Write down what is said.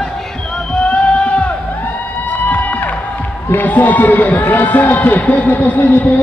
Красавцы, ребята, красавцы! Как на последний.